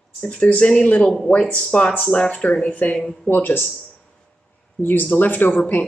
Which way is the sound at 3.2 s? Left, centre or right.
Left.